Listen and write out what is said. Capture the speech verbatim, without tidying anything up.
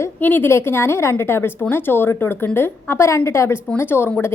ഇനി ഇതിലേക്ക് ഞാൻ രണ്ട് ടേബിൾ സ്പൂണ് ചോറ് ഇട്ട് കൊടുക്കുന്നുണ്ട്. അപ്പോൾ രണ്ട് ടേബിൾ സ്പൂണ് ചോറും കൂടെ.